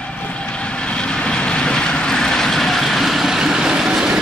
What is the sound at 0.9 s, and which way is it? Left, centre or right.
Vehicle, centre.